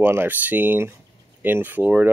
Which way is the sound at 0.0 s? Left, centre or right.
Right.